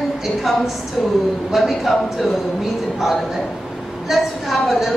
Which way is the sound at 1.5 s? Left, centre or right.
Centre.